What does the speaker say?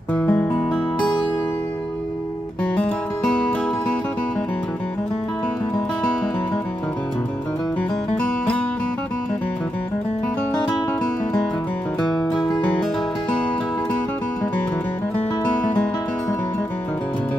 (no speech)